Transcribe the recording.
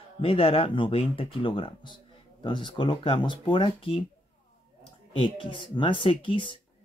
Me dará 90 kilogramos. Entonces colocamos por aquí X más X.